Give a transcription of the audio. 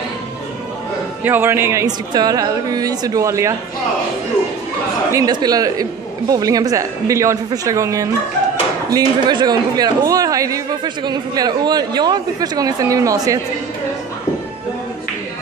Vi har vår egna instruktör här, vi är så dåliga. Linda spelar bowling, jag på säga, biljard för första gången. Linn för första gången på flera år, Heidi för första gången på flera år, jag för första gången sedan gymnasiet.